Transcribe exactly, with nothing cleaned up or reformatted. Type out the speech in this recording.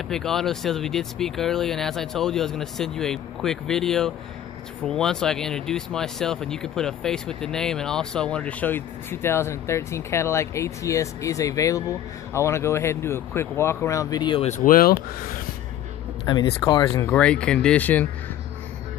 Epic Auto Sales. We did speak earlier, and as I told you, I was gonna send you a quick video for one, so I can introduce myself and you can put a face with the name. And also, I wanted to show you the two thousand thirteen Cadillac A T S is available. I wanna go ahead and do a quick walk around video as well. I mean, this car is in great condition.